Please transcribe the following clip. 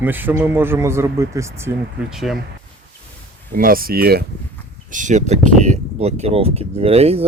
Ну, що ми можемо зробити з цим ключем? У нас є ще такі блокировки дверей.